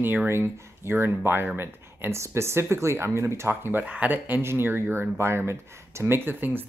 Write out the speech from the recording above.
Engineering your environment. And specifically, I'm going to be talking about how to engineer your environment to make the things